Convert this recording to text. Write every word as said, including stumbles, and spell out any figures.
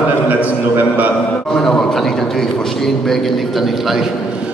Im letzten November. Aber kann ich natürlich verstehen, Belgien liegt da nicht gleich.